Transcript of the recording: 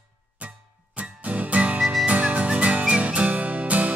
(no speech)